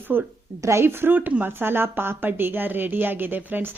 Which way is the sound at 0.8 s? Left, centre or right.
Right.